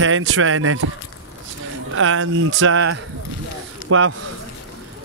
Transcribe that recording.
Pain training, and well,